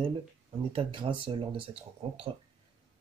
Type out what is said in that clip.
En état de grâce lors de cette rencontre.